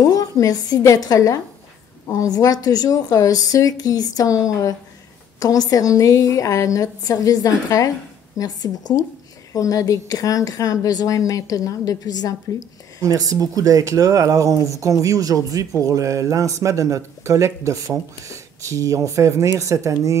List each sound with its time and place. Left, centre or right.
0.0 s a woman's voice: left
13.0 s speech: right